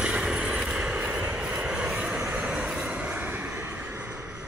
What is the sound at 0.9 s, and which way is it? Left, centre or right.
Vehicle, right.